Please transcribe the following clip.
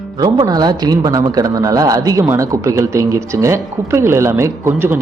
ரொம்ப நாளாக க்ளீன் பண்ணாமல் கிடந்தனால அதிகமான குப்பைகள் தேங்கிருச்சுங்க. குப்பைகள் எல்லாமே கொஞ்சம்.